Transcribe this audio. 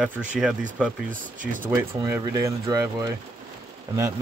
After she had these puppies, she used to wait for me every day in the driveway. And that